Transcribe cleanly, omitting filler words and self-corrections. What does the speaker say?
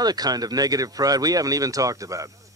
Another kind of negative pride we haven't even talked about.